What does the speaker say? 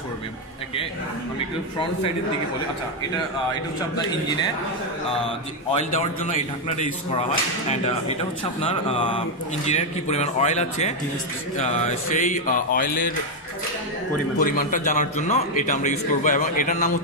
করবে। একে আমি একটু ফ্রন্ট সাইডের দিকে বলি। আচ্ছা, এটা হচ্ছে আপনার ইঞ্জিনে অয়েল দেওয়ার জন্য এই ঢাকনাটা ইউজ করা হয়। অ্যান্ড এটা হচ্ছে আপনার ইঞ্জিনের কি পরিমাণ অয়েল আছে সেই অয়েলের পরিমাণটা জানার জন্য এটা আমরা ইউজ করবো। এবং এটার নাম।